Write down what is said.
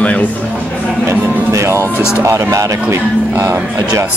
And they all just automatically adjust.